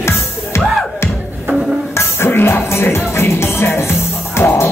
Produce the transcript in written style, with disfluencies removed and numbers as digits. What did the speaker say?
Collapsing pieces.